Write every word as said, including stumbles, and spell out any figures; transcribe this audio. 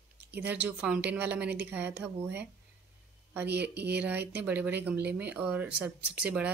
इधर जो फाउंटेन वाला मैंने दिखाया था वो है, और ये ये रहा इतने बड़े बड़े गमले में, और सब सबसे बड़ा।